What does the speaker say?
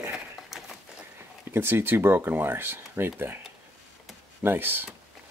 You can see two broken wires right there. Nice.